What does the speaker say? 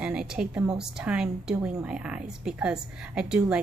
And I take the most time doing my eyes because I do like